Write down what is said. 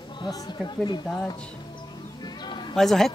Nossa, tranquilidade. Mas eu